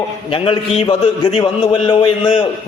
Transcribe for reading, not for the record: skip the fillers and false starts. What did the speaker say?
ഞങ്ങൾക്ക് ഈ ഗതി വന്നുവല്ലോ എന്ന്.